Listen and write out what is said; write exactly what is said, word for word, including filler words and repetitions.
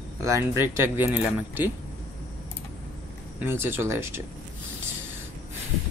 Line break tag দিয়ে নিলাম একটি, নিচে চলে এসছে।